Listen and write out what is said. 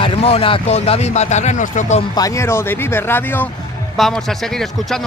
Carmona con David Matarrán, nuestro compañero de Vive Radio. Vamos a seguir escuchando.